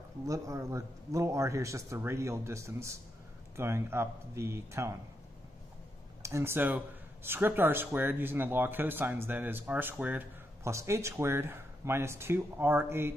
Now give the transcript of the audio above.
Little r here is just the radial distance going up the cone. And so script r squared using the law of cosines then is r squared plus h squared minus 2rh.